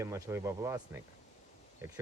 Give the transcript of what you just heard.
Можливо, власник. Якщо